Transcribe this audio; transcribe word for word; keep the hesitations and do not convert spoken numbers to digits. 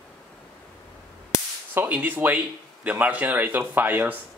So in this way, the Marx generator fires.